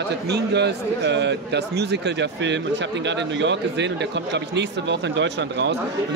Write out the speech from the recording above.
Mean Girls, das Musical, der Film. Und ich habe den gerade in New York gesehen und der kommt, glaube ich, nächste Woche in Deutschland raus. Und